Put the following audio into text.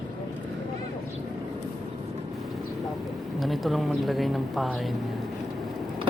Ganito lang maglagay ng pain yan.